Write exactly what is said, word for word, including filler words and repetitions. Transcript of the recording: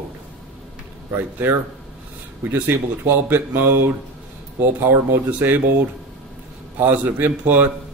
Right there. We disable the twelve bit mode, low power mode disabled, positive input.